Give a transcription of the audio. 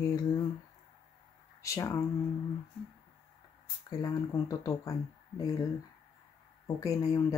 Siya ang kailangan kong tutukan dahil okay na yung